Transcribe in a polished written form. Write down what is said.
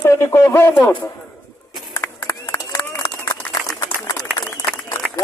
Των οικοδόμων.